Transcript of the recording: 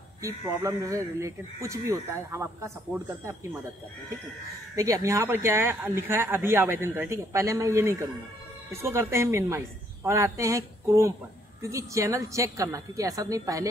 की प्रॉब्लम से रिलेटेड कुछ भी होता है हम आपका सपोर्ट करते हैं, आपकी मदद करते हैं, ठीक है। देखिए अब यहाँ पर क्या है, लिखा है अभी आवेदन करें, ठीक है। पहले मैं ये नहीं करूँगा, इसको करते हैं मिनिमाइज और आते हैं क्रोम पर, क्योंकि चैनल चेक करना, क्योंकि ऐसा नहीं पहले।